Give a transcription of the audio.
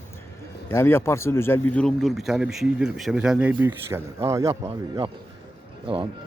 Yani yaparsın, özel bir durumdur, bir tane bir şeydir. İşte mesela ne, Büyük İskender. Aa yap abi yap. Tamam.